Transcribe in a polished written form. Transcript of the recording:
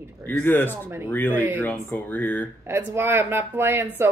You're just so many things. really Drunk over here. That's why I'm not playing so